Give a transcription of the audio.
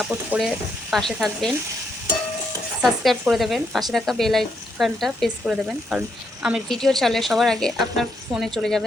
Support করে পাশে থাকবেন, সাবস্ক্রাইব করে দেবেন, পাশে থাকা বেল আইকনটা প্রেস করে দেবেন, কারণ আমি ভিডিও ছাড়লে সবার আগে আপনার ফোনে চলে যাবে।